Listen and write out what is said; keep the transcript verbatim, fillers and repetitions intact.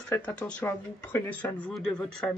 Faites attention à vous, prenez soin de vous, de votre famille.